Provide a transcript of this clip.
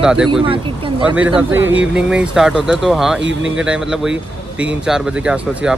बता दे कोई भी। और मेरे हिसाब से ये इवनिंग में ही स्टार्ट होता है, तो हाँ इवनिंग के टाइम मतलब वही 3-4 बजे के आसपास ही आप।